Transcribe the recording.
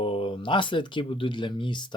Наслідки будуть для міста.